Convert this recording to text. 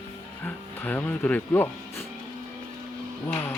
다양하게 들어있고요. 와.